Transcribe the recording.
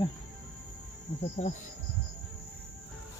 Nasa taas.